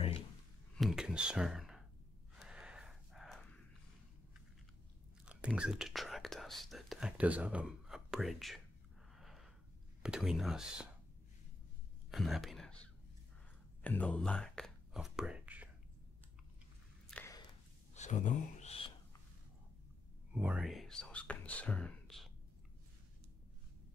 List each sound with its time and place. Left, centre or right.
0.7 s speech: centre
2.3 s horse: centre
5.2 s speech: centre
9.1 s a sound: centre
10.0 s speech: centre
12.1 s whispering: centre
13.8 s speech: centre
17.1 s walk: centre
17.9 s a sound: centre
20.3 s speech: centre